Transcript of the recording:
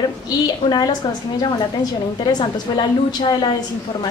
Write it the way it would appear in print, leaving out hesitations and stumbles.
Y una de las cosas que me llamó la atención e interesantes fue la lucha de la desinformación.